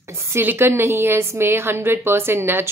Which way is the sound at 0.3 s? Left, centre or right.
Right.